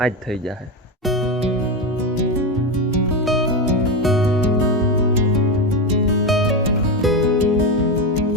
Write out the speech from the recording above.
આજ થઈ જાય.